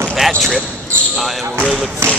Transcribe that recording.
That trip, and we're really looking forward.